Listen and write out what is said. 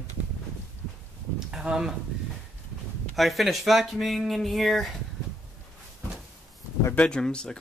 I finished vacuuming in here. My bedroom's a